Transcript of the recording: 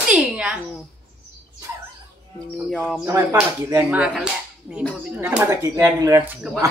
นี่ไง ไม่มียอม ทำไมป้าตะกิดแรง มากันแหละพี่โนบิ ทำไมตะกิดแรงจังเลย ก็